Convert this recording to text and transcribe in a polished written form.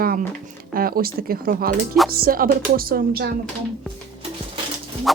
Ось таких рогаликів з абрикосовим джемиком.